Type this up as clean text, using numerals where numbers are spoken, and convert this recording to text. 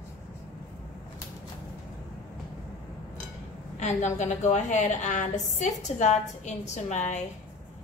And I'm gonna go ahead and sift that into my